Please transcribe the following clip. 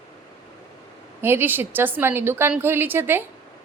હે રિશિત, ચશ્માની દુકાન ખોલી છે તે?